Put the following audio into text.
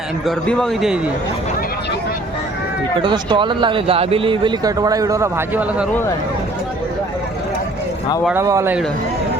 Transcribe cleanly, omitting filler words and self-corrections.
आणि गर्दी बघ इथे ती. इकडं तर स्टॉलच लागले, दाबेली बिबेली, कटवडा बिटवडा, भाजीवाला सर्वच आहे. हा वडापाववाला इकडं.